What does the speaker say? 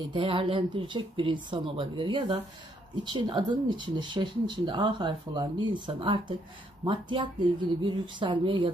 Değerlendirecek bir insan olabilir ya da adının içinde, şehrin içinde A harfi olan bir insan artık maddiyatla ilgili bir yükselmeye ya